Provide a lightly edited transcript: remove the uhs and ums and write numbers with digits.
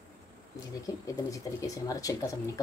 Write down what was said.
ये देखिए एकदम इसी तरीके से हमारा छिलका सब निकल।